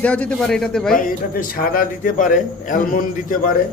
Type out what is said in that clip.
দেওয়া যেতে পারে এটাতে ভাই? ভাই এটাতে সাদা দিতে পারে, অ্যালমন্ড দিতে পারে।